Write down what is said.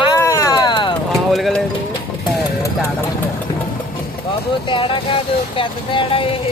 మామూలుగా లేదు, తేడా ఉంది. బాబు, తేడా కాదు, పెద్ద తేడా.